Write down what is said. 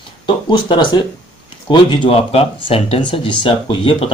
तो उस तरह से कोई भी जो आपका सेंटेंस है जिससे आपको ये पता।